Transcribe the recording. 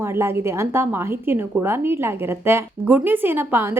ಮಾಡಲಾಗಿದೆ ಅಂತ ಮಾಹಿತಿಯನ್ನು ಕೂಡ ನೀಡಲಾಗಿರುತ್ತೆ. ಗುಡ್ ನ್ಯೂಸ್ ಏನಪ್ಪಾ ಅಂದ್ರೆ,